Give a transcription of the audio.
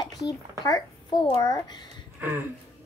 Peeve part 4.